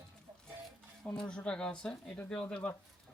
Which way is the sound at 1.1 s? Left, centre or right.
Centre.